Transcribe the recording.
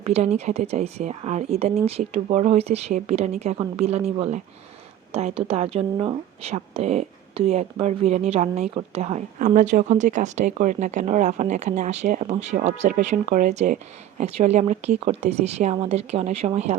বিরিয়ানি খাইতে চাইছে। আর ইদানিং সে একটু বড় হয়েছে, সে বিরিয়ানিকে এখন বিলানি বলে। তাই তো তার জন্য সপ্তাহে দুই একবার বিরিয়ানি রান্নাই করতে হয়। আমরা যখন যে কাজটাই করি না কেন, রাফান এখানে আসে এবং সে অবজারভেশন করে যে অ্যাকচুয়ালি আমরা কি করতেছি। সে আমাদেরকে অনেক সময় হেল্প।